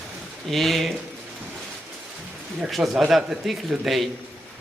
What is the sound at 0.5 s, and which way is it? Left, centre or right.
Speech, centre.